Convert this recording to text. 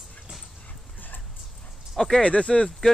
Okay, this is going